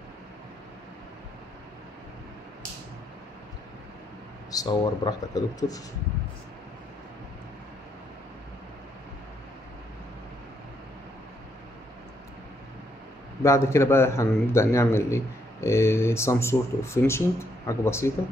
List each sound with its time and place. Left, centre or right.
4.5 s a man's voice: centre
13.4 s a man's voice: centre